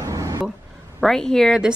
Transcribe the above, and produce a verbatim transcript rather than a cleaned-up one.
Right here, this